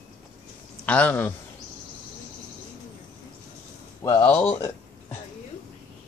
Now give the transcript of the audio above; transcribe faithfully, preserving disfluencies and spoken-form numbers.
I don't know. Well, Is that you?